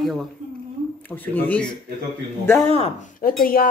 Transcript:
Ела. Сегодня весь. Это ты, Да, это я.